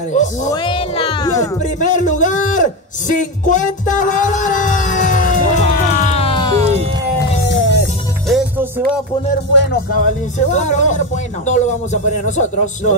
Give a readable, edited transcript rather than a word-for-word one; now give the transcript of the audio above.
¡Vuela! Y el primer lugar, $50. Esto se va a poner bueno, cabalín. Se va a poner bueno. No lo vamos a poner nosotros. No.